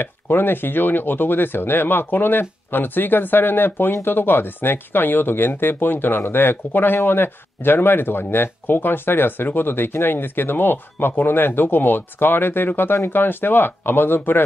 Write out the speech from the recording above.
これね、非常にお得ですよね。まあ、このね、追加されるね、ポイントとかはですね、期間用途限定ポイントなので、ここら辺はね、JAL マイルとかにね、交換したりはすることできないんですけども、まあ、このね、ドコモ使われている方に関しては、Amazon プライム